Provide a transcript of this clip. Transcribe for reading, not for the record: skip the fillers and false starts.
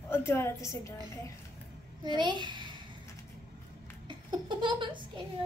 We'll do it at the same time, okay? Ready? I'm scared.